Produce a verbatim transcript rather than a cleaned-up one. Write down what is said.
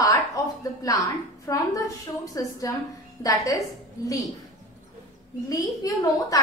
Part of the plant from the shoot system, that is leaf. Leaf, you know that.